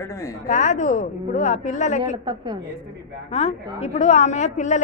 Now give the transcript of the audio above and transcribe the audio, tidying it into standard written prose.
కాదు, ఇప్పుడు ఆ పిల్లలకి ఇప్పుడు ఆమె పిల్లలు.